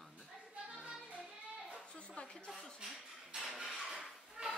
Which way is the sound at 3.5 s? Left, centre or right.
Centre.